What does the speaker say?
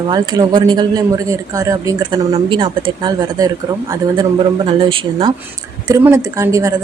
வாழ்க்கையில் ஒவ்வொரு நிகழ்வுலையும் முருகன் இருக்காரு அப்படிங்கிறத நம்ம நம்பி 48 நாள் விரதம் இருக்கிறோம். அது வந்து ரொம்ப ரொம்ப நல்ல விஷயம்தான். திருமணத்துக்காண்டி விரதம்.